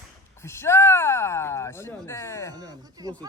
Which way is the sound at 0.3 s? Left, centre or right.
Centre.